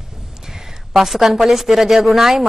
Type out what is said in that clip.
Pasukan Polis Diraja Brunei.